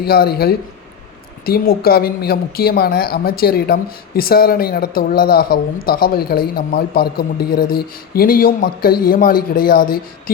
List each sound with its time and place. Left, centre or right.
0.0 s a woman's voice: left